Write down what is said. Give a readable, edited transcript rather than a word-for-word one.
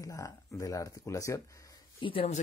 de la articulación. Y tenemos